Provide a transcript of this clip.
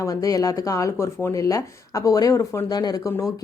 வந்து எல்லாத்துக்கும் ஆளுக்கு ஒரு ஃபோன் இல்லை, அப்போ ஒரே ஒரு ஃபோன் தானே இருக்கும். நோக்கியா.